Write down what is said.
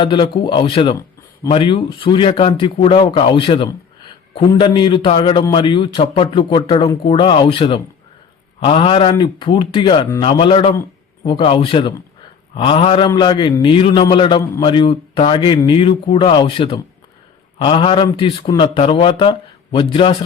వ్యాధులకు ఔషధం మరియు సూర్యకాంతి కూడా ఒక ఔషధం. కుండ నీరు తాగడం మరియు చప్పట్లు కొట్టడం కూడా ఔషధం. ఆహారాన్ని పూర్తిగా నమలడం ఒక ఔషధం. ఆహారంలాగే నీరు నమలడం మరియు తాగే నీరు కూడా ఔషధం. ఆహారం తీసుకున్న తర్వాత వజ్రాసనం.